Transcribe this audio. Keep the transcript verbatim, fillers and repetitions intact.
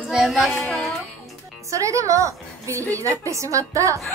ございます。それでもビリになってしまった。